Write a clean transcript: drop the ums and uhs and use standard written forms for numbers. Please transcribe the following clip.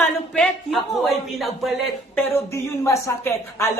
Malupit yun. Ako ay pinagpalit, pero di yun masakit. Alam